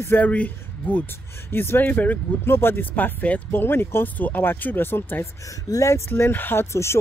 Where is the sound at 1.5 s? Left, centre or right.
Left.